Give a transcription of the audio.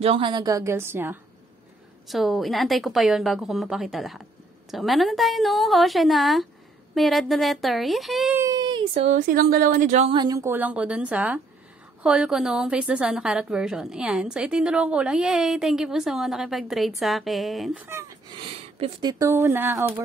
Jeonghan na goggles niya. So, inaantay ko pa yon bago ko mapakita lahat. So, meron na tayo no Hoshi na may red na letter. Yay! So, silang dalawa ni Jeonghan yung kulang ko dun sa haul ko nung Face the Sun na Carat version. Ayan. So, ito yung dalawang kulang. Yay! Thank you po sa mga nakipag-trade sa akin. 52 na over.